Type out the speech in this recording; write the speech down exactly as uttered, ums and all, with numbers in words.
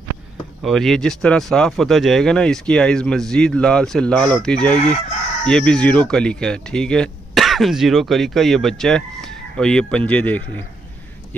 और ये जिस तरह साफ़ होता जाएगा ना, इसकी आइज़ मज़ीद लाल से लाल होती जाएगी। ये भी ज़ीरो कली का है, ठीक है। ज़ीरो कली का ये बच्चा है और ये पंजे देख लें।